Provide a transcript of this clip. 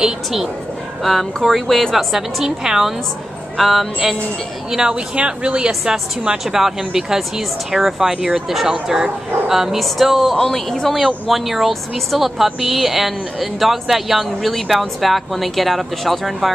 18th. Corey weighs about 17 pounds, and you know, we can't really assess too much about him because he's terrified here at the shelter. He's only a 1-year-old, so he's still a puppy, and dogs that young really bounce back when they get out of the shelter environment.